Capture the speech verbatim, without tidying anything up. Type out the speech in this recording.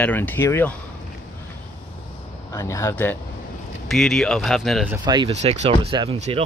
Leather interior, and you have the beauty of having it as a five, a six or a seven seater.